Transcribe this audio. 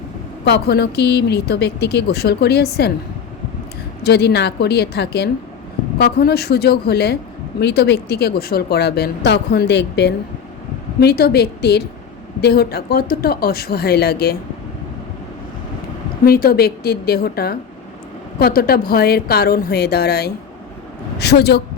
কখনো কি মৃত ব্যক্তিকে গোসল করিয়েছেন? যদি না করিয়ে থাকেন, কখনো সুযোগ হলে মৃত ব্যক্তিকে গোসল করাবেন। তখন দেখবেন মৃত ব্যক্তির দেহটা কতটা অসহায় লাগে, মৃত ব্যক্তির দেহটা কতটা ভয়ের কারণ হয়ে দাঁড়ায়। সুযোগ।